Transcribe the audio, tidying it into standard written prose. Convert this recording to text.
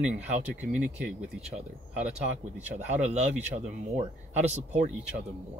How to communicate with each other, how to talk with each other, how to love each other more, how to support each other more.